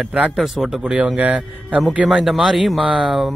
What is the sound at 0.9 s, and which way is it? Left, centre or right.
Speech, right.